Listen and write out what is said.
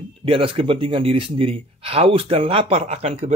di atas kepentingan diri sendiri, haus dan lapar akan